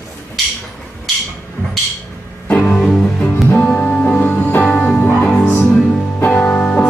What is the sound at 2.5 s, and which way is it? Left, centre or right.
Music, left.